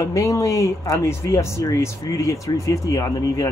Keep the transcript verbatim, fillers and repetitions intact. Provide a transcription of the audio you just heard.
But mainly on these V F series, for you to get three fifty on them, even.